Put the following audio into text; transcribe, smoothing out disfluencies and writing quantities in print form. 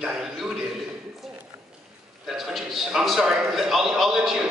Diluted. That's what you, I'm sorry, I'll let you.